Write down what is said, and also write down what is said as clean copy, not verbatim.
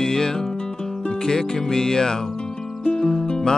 Me in and kicking me out. My